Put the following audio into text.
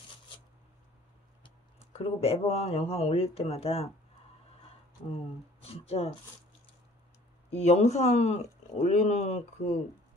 그리고 매번 영상 올릴 때마다 진짜 이 영상 올리는 그